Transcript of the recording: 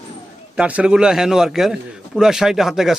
টার্সেলগুলো hand ওয়ার্কের, পুরো শাড়িটা হাতে কাজ।